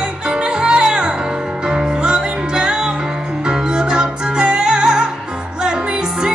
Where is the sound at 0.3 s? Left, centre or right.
Centre.